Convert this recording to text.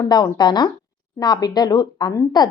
ఉంటానా? నా బిడ్డలు అంత.